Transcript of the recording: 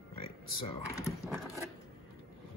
Right, so.